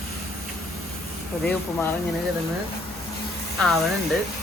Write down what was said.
പുതിയ ഉപ്പുമാവ് ഇങ്ങനെ കിടന്ന് ആവണുണ്ട്.